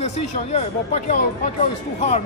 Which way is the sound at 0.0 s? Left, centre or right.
Left.